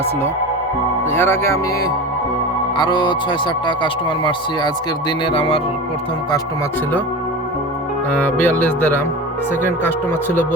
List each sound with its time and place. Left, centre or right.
1.1 s speech: centre
8.1 s speech: centre